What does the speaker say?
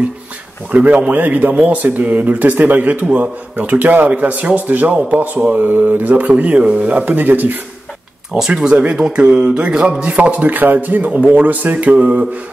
Donc le meilleur moyen, évidemment, c'est de le tester malgré tout, hein. Mais en tout cas, avec la science, déjà, on part sur des a priori un peu négatifs. Ensuite, vous avez donc 2 grammes différents types de créatine. Bon, on le sait que